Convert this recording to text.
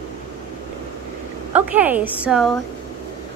Okay, so.